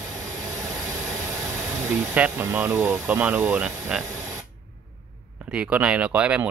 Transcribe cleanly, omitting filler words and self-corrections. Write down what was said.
Reset và manual, có manual này. Đấy. Thì con này là có FM.